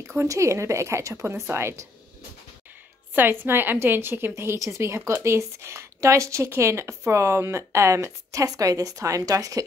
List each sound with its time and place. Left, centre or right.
0.0 s a woman's voice: right
3.2 s a woman's voice: right